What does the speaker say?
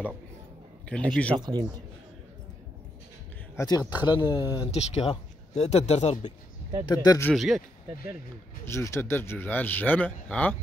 كاين les bijoux. هاتي غدخلان نتشكي ها تدارت ربي تدارت جوج ياك؟ تدارت جوج. جوج تدارت جوج. ها الجامع ها.